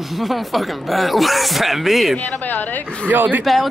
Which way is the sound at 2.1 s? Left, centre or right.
Left.